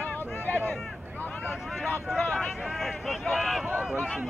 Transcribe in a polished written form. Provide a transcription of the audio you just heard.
Bryson.